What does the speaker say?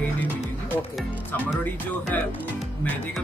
नहीं मिलेंगे। ओके। सांबार वड़ी जो है वो मैदे का।